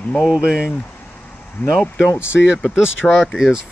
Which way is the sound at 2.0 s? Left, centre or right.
Left.